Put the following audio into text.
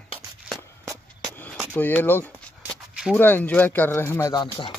तो ये लोग पूरा एंजॉय कर रहे हैं मैदान का।